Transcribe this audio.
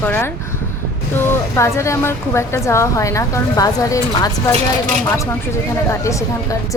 করার। তো বাজারে আমার খুব একটা যাওয়া হয় না, কারণ বাজারের মাছ বাজার এবং মাছ মাংস যেখানে কাটে সেখানকার যে